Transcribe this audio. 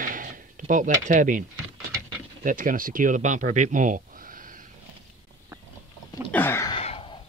To bolt that tab in. That's going to secure the bumper a bit more.